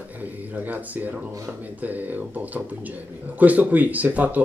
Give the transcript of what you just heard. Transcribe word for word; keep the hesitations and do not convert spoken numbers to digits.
I ragazzi erano veramente un po' troppo ingenui. Questo qui, se fatto.